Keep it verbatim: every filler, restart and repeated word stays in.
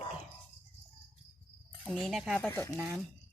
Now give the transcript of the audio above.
อันนี้นะคะผสมน้ำ